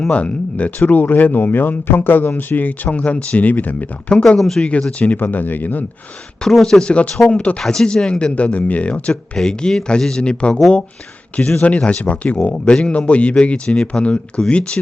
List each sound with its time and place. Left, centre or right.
0.1 s speech: left
4.1 s speech: centre
5.1 s speech: left
6.4 s speech: centre
7.6 s speech: centre